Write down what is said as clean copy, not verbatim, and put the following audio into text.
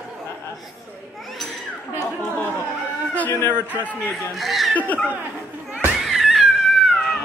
Oh, she'll never trust me again.